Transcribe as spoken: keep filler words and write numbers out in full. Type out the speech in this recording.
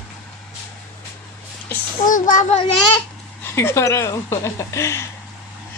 ও বাবা রে। গরম।